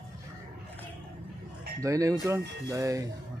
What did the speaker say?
જઈ નહીં ઉતરો જય.